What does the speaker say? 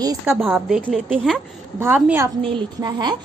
ये इसका भाव देख लेते हैं। भाव में आपने लिखना है।